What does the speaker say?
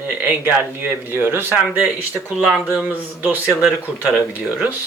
engelleyebiliyoruz hem de işte kullandığımız dosyaları kurtarabiliyoruz.